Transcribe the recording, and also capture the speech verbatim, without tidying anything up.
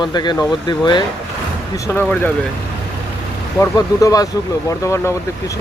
থেকে নবদ্বীপ হয়ে কৃষ্ণনগর যাবে। পরপর দুটো বাস ঢুকলো, বর্ধমান নবদ্বীপ কৃষ্ণ।